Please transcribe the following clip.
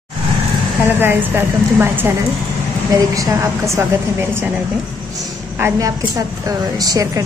Hello guys, welcome to my channel. मैं दीक्षा, आपका स्वागत है मेरे चैनल में। आज मैं आपके साथ शेयर करने